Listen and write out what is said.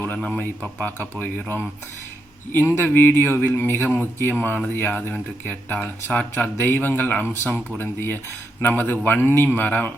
நம்ம இப்போ பார்க்க போகிறோம். இந்த வீடியோவில் மிக முக்கியமானது யாதுவென்று கேட்டால், சாட்சாத் தெய்வங்கள் அம்சம் பொருந்திய நமது வன்னி மர.